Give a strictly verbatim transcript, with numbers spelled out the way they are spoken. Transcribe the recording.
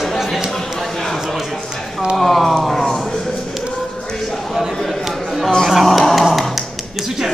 Oh. Oh. Yes, we can.